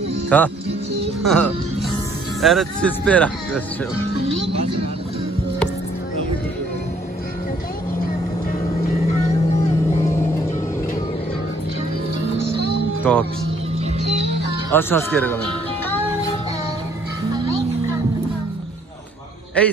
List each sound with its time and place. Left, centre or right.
0.3 s speech: centre
1.2 s music: centre
2.4 s speech: centre
4.4 s music: right
8.5 s vehicle: left
10.0 s music: centre
12.5 s music: right
13.1 s speech: centre
14.0 s music: right
14.7 s speech: centre